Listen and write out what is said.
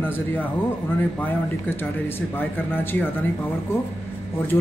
नजरिया हो, उन्होंने bye on dip के स्ट्रैटेजी से बाय करना चाहिए अदानी पावर को। और जो